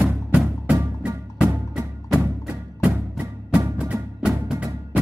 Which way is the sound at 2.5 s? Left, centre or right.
Centre.